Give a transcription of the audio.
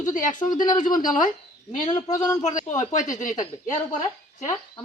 যদি 100 দিনের জীবনকাল হয়, মেন হলো প্রজনন পর্যায়ে 35 দিনই থাকবে। এর উপরে সে।